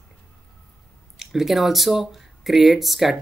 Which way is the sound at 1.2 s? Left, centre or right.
Centre.